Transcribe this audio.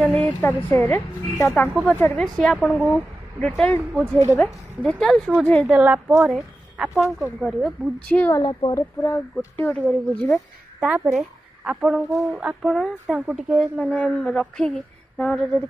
ତା ବିଷୟରେ ତ ତାଙ୍କୁ ପଚାରିବେ, ସିଏ ଆପଣଙ୍କୁ ଡିଟେଲ୍ସ ବୁଝେଇଦେବେ। ଡିଟେଲ୍ସ ବୁଝେଇ ଦେଲା ପରେ ଆପଣ କ'ଣ କରିବେ? ବୁଝିଗଲା ପରେ ପୁରା ଗୋଟି ଗୋଟି କରି ବୁଝିବେ। ତାପରେ ଆପଣ ତାଙ୍କୁ ଟିକେ ମାନେ ରଖିକି ତାଙ୍କର ଯଦି।